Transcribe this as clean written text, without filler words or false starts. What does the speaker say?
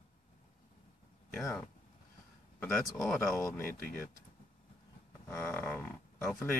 Yeah, but that's all that I will need to get. Hopefully.